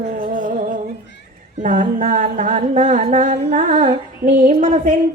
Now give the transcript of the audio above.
నాన్న నాన్న నాన్న నీ మనసెంత.